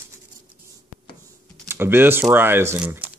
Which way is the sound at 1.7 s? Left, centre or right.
Right.